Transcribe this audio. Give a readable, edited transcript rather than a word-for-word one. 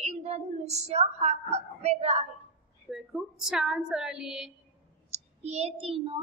इंद्रधनुष्य हा वेगळा आहे. खूप छान स्वराली. ये तीनों.